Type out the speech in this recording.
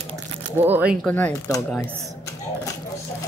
Buuin ko na ito, guys.